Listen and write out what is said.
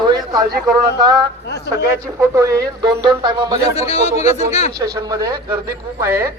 होईल, काळजी करू नका. सगळ्याची फोटो येईल. दोन दोन टायमामध्ये आपण फोटो घेऊ, दोन तीन सेशन मध्ये. गर्दी खूप आहे.